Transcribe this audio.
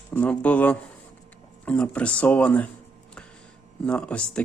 Воно було напресоване на ось.